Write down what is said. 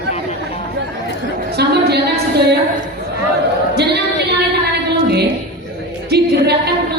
Sampun diangkat sedaya. Jenengan tingali tangane kula nggih. Digerakkan.